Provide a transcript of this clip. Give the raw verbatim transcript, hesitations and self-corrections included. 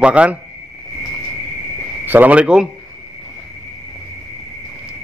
Makan. Assalamualaikum.